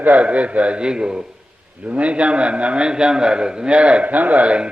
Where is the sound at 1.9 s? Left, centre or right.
Right.